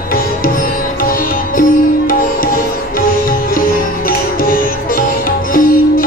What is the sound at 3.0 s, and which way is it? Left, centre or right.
Sitar, left.